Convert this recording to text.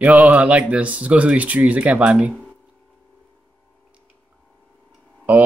Yo, I like this. Let's go through these trees. They can't find me. Oh,